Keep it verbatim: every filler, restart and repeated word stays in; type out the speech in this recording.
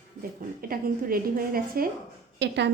দেখুন, এটা কিন্তু রেডি হয়ে গেছে। এটা।